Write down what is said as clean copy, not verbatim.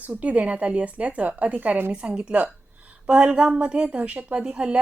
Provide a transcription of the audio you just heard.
सुटी देण्यात आली असल्याचं अधिकाऱ्यांनी सांगितलं. पहलगाममध्ये दहशतवादी हल्ल्यात.